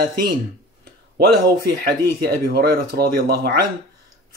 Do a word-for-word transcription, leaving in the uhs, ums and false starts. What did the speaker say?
وله في حديث أبي هريرة رضي الله عنه.